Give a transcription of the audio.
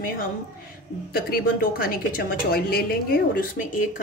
में हम तकरीबन 2 खाने के चम्मच ऑयल ले लेंगे और उसमें 1